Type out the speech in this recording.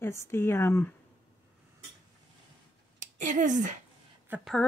It's the it is the